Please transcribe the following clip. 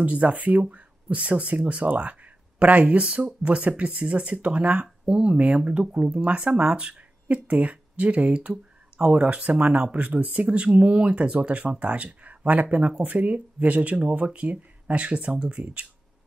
Desafio o seu signo solar. Para isso, você precisa se tornar um membro do Clube Márcia Matos e ter direito ao horóscopo semanal para os dois signos, muitas outras vantagens. Vale a pena conferir? Veja de novo aqui na descrição do vídeo.